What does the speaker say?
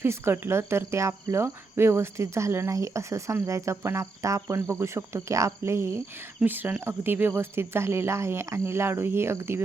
फिसकटलं तर ते आपलं व्यवस्थित झालं नाही असं समजायचं. पण आता आपण बघू शकतो की आपले हे मिश्रण अगदी व्यवस्थित झालेलं आहे आणि लाडूही अगदी.